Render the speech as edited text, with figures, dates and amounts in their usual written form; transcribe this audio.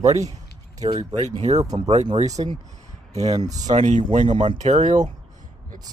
Everybody, Terry Brighton here from Brighton Racing in sunny Wingham, Ontario. It's